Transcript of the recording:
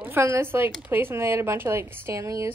From this like place, and they had a bunch of like Stanley's.